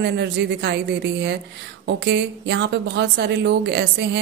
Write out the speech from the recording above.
Energy दिखाई दे रही है। ओके, यहाँ पे बहुत सारे लोग ऐसे हैं।